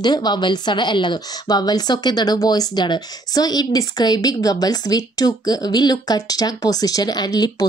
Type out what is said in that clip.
Vowels ആണ് എല്ലാതും. Vowels ഒക്കെ എന്താണ്? വോയിസ്ഡ് ആണ്. So in describing vowels we look at tongue position and lip.